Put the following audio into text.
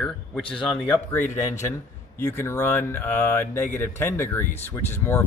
Which is on the upgraded engine, you can run negative 10 degrees, which is more of